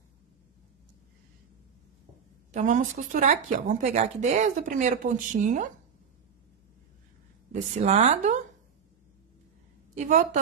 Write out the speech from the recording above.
Então, vamos costurar aqui, ó. Vamos pegar aqui desde o primeiro pontinho, desse lado, e voltando.